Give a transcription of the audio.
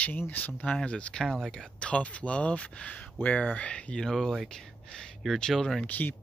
Sometimes it's kind of like a tough love where, you know, like your children keep